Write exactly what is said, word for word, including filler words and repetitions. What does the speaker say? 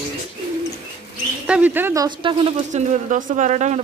ତା ଭିତରେ ଦଶଟା ଖଣ୍ଡେ ପଶିଛନ୍ତି ବୋଧେ, ଦଶ ବାରଟା ଖଣ୍ଡେ।